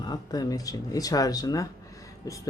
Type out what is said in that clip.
Attığım için iç harcını üstü.